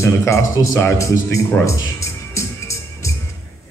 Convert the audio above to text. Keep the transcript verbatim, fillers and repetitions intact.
Intercostal side twisting crunch.